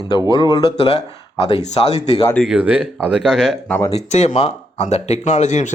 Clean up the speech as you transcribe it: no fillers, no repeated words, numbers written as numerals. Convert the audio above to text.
இந்த ஒரு வருடத்தில் அதை சாதித்து காட்டியிருக்கிறது. அதற்காக நம்ம நிச்சயமாக அந்த டெக்னாலஜியும்.